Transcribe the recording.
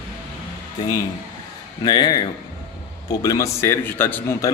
Tem, né, problema sério de estar desmontando.